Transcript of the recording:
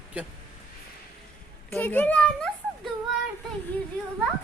Gel. Gel, gel. Kediler nasıl duvarda yürüyorlar?